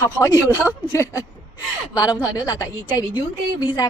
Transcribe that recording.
Học hỏi nhiều lắm. Và đồng thời nữa là tại vì Chay bị vướng cái visa.